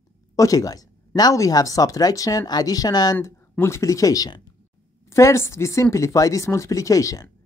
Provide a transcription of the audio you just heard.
Okay guys, now we have subtraction, addition and multiplication. First, we simplify this multiplication.